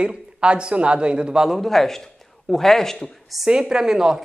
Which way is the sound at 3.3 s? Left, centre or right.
Centre.